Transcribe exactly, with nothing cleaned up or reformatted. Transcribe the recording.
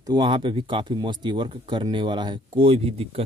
तो वहाँ पे भी काफ़ी मस्त ये वर्क करने वाला है, कोई भी दिक्कत।